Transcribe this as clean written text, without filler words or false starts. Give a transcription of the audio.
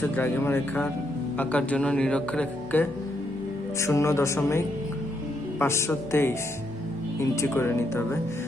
দ্রাঘিমা রেখার আঁকার জন্য নিরক্ষরেখাকে 0.523 ইঞ্চি করে নিতে হবে।